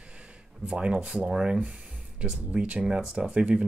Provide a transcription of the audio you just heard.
Vinyl flooring, just leaching that stuff. They've even